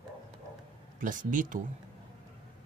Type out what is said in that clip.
plus B2.